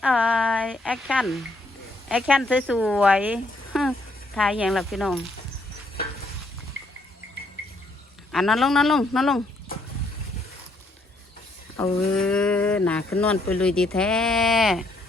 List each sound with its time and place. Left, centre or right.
0.0 s speech: centre
8.3 s speech: centre
11.8 s speech: centre